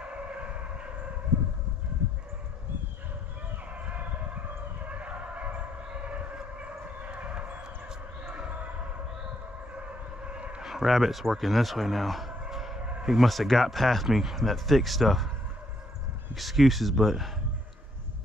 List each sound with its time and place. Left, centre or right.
0.1 s train: right
3.8 s vehicle: right
4.8 s a sound: right
9.8 s siren: right
10.6 s speech: centre
12.3 s a sound: centre
13.0 s speech: centre
13.3 s speech: centre
16.3 s speech: centre